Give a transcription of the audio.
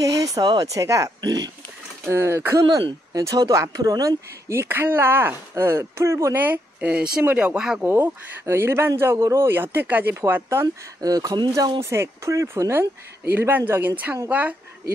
해서 제가 금은 저도 앞으로는 이 칼라 풀분에 심으려고 하고, 일반적으로 여태까지 보았던 검정색 풀분은 일반적인 창과